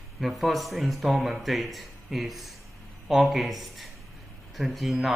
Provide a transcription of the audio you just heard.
The first installment date is August 29.